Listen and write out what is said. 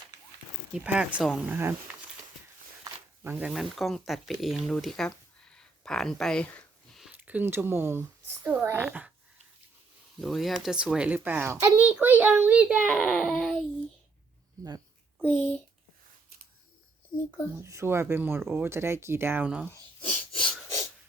นี่ภาคสองนะครับ หลังจากนั้นกล้องตัดไปเองดูดิครับ ผ่านไปครึ่งชั่วโมง สวย ดูดิครับจะสวยหรือเปล่า อันนี้ก็ยังไม่ได้ แบบ กุยอันนี้ก็ ซั่วไปหมดโอ้จะได้กี่ดาวเนาะ